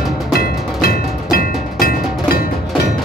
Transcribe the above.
(no speech)